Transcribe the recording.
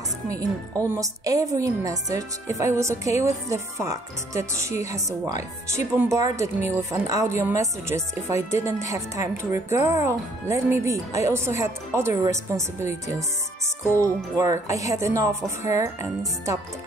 Asked me in almost every message if I was okay with the fact that she has a wife. She bombarded me with an audio messages if I didn't have time to reply. Girl, let me be. I also had other responsibilities, school, work. I had enough of her and stopped.